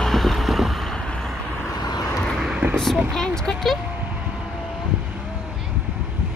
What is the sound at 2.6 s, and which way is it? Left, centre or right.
Vehicle, right.